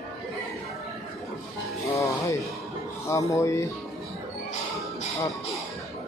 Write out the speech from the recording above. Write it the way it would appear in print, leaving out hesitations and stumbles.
Aw hei a mawi a.